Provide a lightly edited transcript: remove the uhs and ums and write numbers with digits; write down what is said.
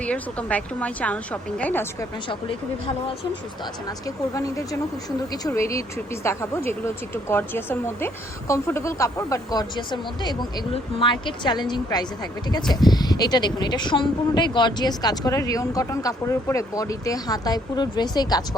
Viewers, welcome back to my channel Shopping Guide. আজকে আপনারা সকলেই খুবই ভালো আছেন, সুস্থ আছেন। আজকে কোরবানিদের জন্য খুব সুন্দর কিছু ready three piece দেখাবো, যেগুলো হচ্ছে একটু গর্জিয়াসের মধ্যে, কমফোর্টেবল কাপড় বাট গর্জিয়াসের মধ্যে, এবং এগুলো মার্কেট চ্যালেঞ্জিং প্রাইসে থাকবে, ঠিক আছে? এটা দেখুন, এটা সম্পূর্ণটাই গর্জিয়াস কাজ করা রিয়ন কটন কাপড়ের উপরে, বডিতে, হাতায়, পুরো ড্রেসেই কাজ করা।